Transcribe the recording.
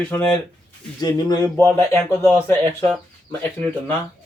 যে নিম্নগামী বলটা এন কত দেওয়া আছে? 100 নিউটন না?